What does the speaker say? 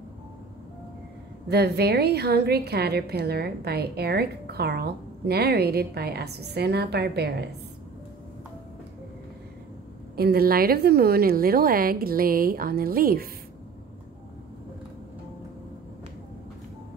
The Very Hungry Caterpillar by Eric Carle, narrated by Azucena Barberis. In the light of the moon, a little egg lay on a leaf.